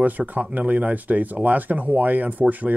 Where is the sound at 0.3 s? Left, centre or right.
Right.